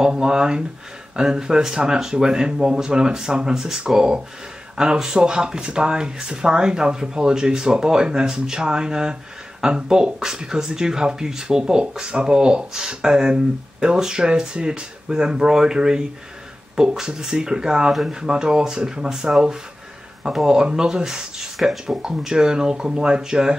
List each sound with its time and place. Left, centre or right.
0.0 s speech: centre